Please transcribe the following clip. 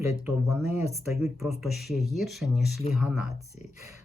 То вони стають просто ще гірше, ніж Ліга націй.